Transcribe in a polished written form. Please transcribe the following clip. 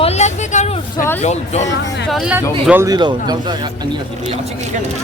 জল লাগবে কারোর? জল, জল, জল লাগবে? জল দিয়ে দাও। জলটা নিয়ে আসি। আছে কি এখানে?